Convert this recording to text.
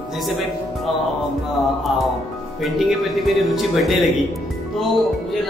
जैसे मैं पेंटिंग के प्रति मेरी रुचि बढ़ने लगी तो मुझे।